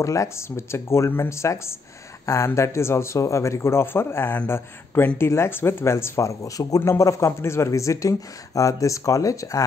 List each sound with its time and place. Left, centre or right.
0.0 s speech: left